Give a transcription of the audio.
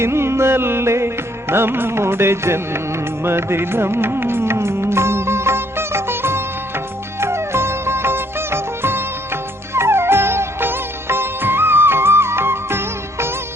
ഇന്നല്ലേ നമ്മുടെ ജന്മദിനം.